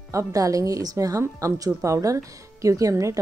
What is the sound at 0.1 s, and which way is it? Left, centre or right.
Speech, right.